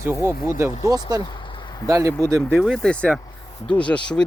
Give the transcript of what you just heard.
Цього буде вдосталь. Далі будемо дивитися. Дуже швидко.